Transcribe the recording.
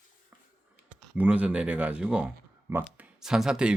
무너져 내려가지고 막 산사태.